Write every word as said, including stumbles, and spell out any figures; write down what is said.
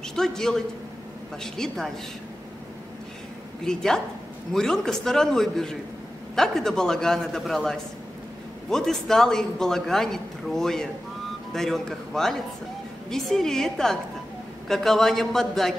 Что делать? Пошли дальше. Глядят, Муренка стороной бежит. Так и до балагана добралась. Вот и стало их в балагане трое. Даренка хвалится, веселее так-то. Какова поддакивает.